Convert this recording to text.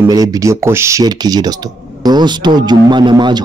मेरे वीडियो को शेयर कीजिए दोस्तों। दोस्तों जुम्मा नमाज।